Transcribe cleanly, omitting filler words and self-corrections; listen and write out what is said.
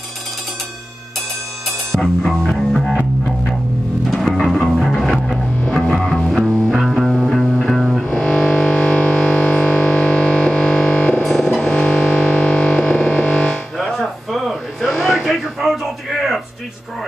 Not your phone. It's everybody take your phones off the amps. Jesus Christ.